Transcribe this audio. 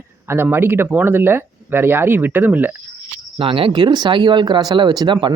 அந்த மடிக்கிட்ட போனதில்லை, வேறு யாரையும் விட்டதும் இல்லை. நாங்கள் கிர் சாகிவால் கிராஸெல்லாம் வச்சு தான் பண்ண.